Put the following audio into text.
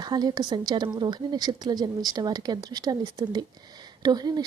గ్రహాల యొక్క సంచారం రోహిణి నక్షత్రంలో జన్మించిన వారికి అదృష్టాన్ని ఇస్తుంది. రోహిణి.